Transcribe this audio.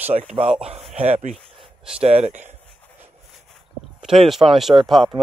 Psyched about, happy, ecstatic. Potatoes finally started popping